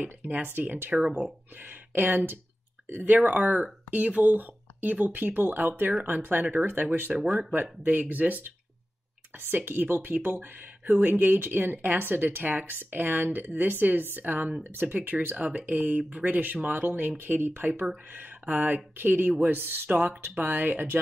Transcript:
Nasty and terrible. And there are evil, evil people out there on planet Earth. I wish there weren't, but they exist. Sick, evil people who engage in acid attacks. And this is some pictures of a British model named Katie Piper. Katie was stalked by a